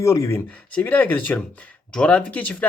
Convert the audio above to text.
Gibiyim. Sevgili arkadaşlarım, coğrafi keşifler.